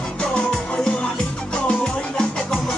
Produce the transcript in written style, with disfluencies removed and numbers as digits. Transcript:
Oye, Jalisco,